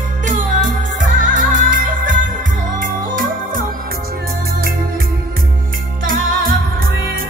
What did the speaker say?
Đường xa gian khổ phong trần, ta.